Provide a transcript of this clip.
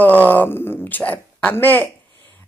Cioè, a me.